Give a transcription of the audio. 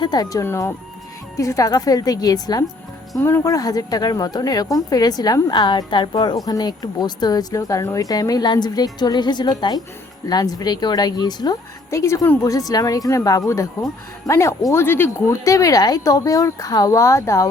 তার জন্য কিছু টাকা ফেলতে গিয়েছিলাম, মনে করো 1000 টাকার মতন এরকম ফেলেছিলাম। আর তারপর ওখানে একটু বসতে হয়েছিল, কারণ ওই টাইমেই লাঞ্চ ব্রেক চলে এসেছিলো, তাই লাঞ্চ ব্রেকে ওরা গিয়েছিলো, তাই কিছুক্ষণ বসেছিলাম। আর এখানে বাবু দেখো, মানে ও যদি ঘুরতে বেড়ায় তবে ওর খাওয়া দাওয়া।